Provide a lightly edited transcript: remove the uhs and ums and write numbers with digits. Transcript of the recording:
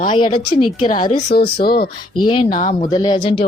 வாயடைச்சு நிக்கிறாரு சோசோ. ஏன்னா முதல் ஏஜென்ட்.